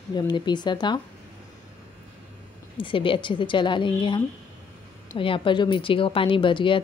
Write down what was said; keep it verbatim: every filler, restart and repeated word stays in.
जो हमने पीसा था, इसे भी अच्छे से चला लेंगे हम। और यहाँ पर जो मिर्ची का पानी बच गया।